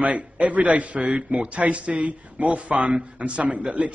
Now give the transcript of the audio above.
Make everyday food more tasty, more fun, and something that literally